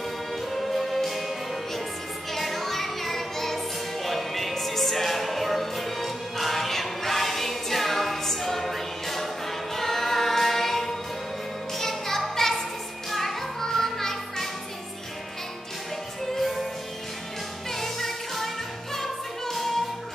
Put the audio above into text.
Makes you scared or nervous. What makes you sad or blue? I am writing down the story of my life. And the bestest part of all, my friends, is you can do it too. Your favorite kind of popsicle.